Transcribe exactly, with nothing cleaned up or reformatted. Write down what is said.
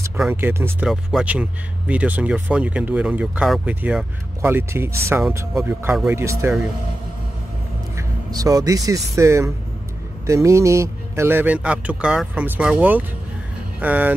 Crank it instead of watching videos on your phone. You can do it on your car with your quality sound of your car radio stereo. So this is the, the Mini eleven Up to Car from Smartworld, and